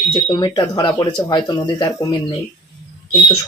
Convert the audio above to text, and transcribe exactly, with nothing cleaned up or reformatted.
যে কুমিরটা ধরা পড়েছে, হয়তো নদীতে আর কুমির নেই, কিন্তু।